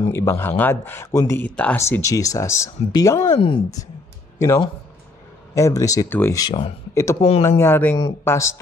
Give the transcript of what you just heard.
Ibang hangad kundi itaas si Jesus beyond every situation. Ito pong nangyaring past